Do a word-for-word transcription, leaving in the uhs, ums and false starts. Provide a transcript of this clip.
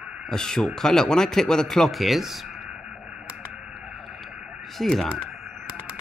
a shortcut. Look, when I click where the clock is, see that?